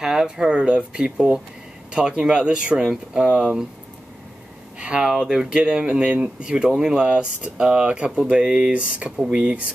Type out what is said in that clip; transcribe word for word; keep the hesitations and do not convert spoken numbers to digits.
Have heard of people talking about this shrimp, um, how they would get him and then he would only last uh, a couple days, couple weeks,